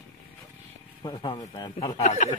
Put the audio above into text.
پتہ میں پیسہ لا دے۔